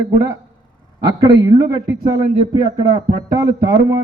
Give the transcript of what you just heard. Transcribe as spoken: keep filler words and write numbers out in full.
కూడా అక్కడ ఇల్లు కట్టించాలని చెప్పి అక్కడ పట్టాలు తారుమారు.